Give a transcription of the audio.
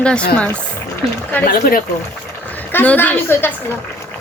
পাঙ্গাস মাছ। ভালো করে রাখো। নদী।